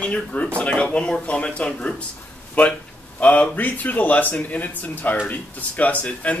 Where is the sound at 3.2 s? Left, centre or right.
Left.